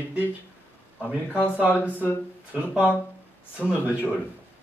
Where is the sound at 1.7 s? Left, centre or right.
Left.